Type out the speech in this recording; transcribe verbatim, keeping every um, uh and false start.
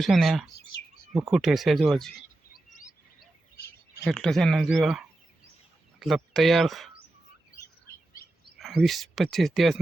છે ને બુકુટે છે જો હજી, એટલે છે ને જો મતલબ તૈયાર વીસ પચીસ દિવસ.